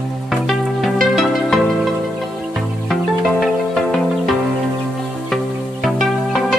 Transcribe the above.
(no speech)